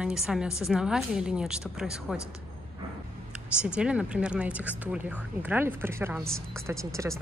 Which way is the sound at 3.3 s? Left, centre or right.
Centre.